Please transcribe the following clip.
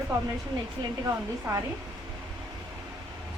Combination ఎక్సలెంట్గా ఉంది sorry.